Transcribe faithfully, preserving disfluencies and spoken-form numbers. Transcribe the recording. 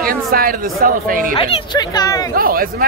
Inside of the cellophane even. Are these trick cards? No, as a matter.